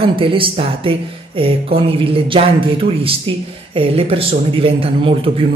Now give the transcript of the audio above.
Durante l'estate, con i villeggianti e i turisti, le persone diventano molto più